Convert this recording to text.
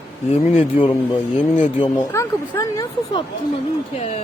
Yemin ediyorum ben, yemin ediyorum o. Kanka bu sen niye sos attırmadın ki?